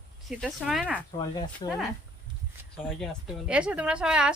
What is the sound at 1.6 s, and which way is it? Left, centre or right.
Speech, centre.